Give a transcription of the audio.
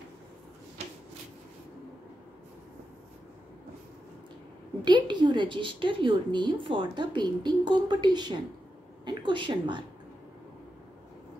Did you register your name for the painting competition? And question mark.